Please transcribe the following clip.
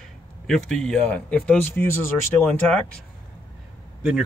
If those fuses are still intact, then your